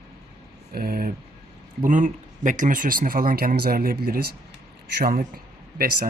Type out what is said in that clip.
Bunun bekleme süresini falan kendimiz ayarlayabiliriz. Şu anlık 5 saniye.